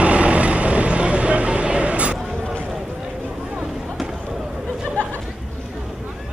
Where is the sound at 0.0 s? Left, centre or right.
Right.